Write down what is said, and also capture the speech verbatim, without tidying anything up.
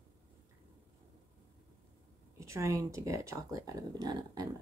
You're trying to get chocolate out of a banana. I don't know.